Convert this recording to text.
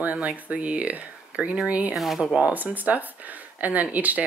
In like the greenery and all the walls and stuff. And then each day